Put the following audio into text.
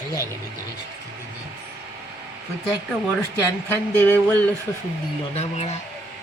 লাগে না জামাই ষষ্ঠীতে যেতে। কোথায় একটা বড় স্ট্যান্ড ফ্যান দেবে বললো, শ্বশুর দিল না মারা।